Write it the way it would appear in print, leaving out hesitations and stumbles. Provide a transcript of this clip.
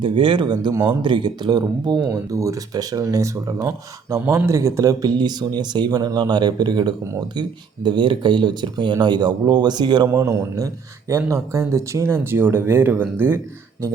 இந்த வேர் வந்து மாந்திரீகத்தில் ரொம்பவும் வந்து ஒரு ஸ்பெஷல்னே சொல்லலாம். நான் மாந்திரீகத்தில் பில்லி சூனியம் செய்வனெல்லாம் நிறைய பேருக்கு எடுக்கும் போது இந்த வேர் கையில் வச்சுருப்பேன். ஏன்னா இது அவ்வளோ வசீகரமான ஒன்று. ஏன்னாக்கா இந்த சீனஞ்சியோட வேர் வந்து நீங்கள்.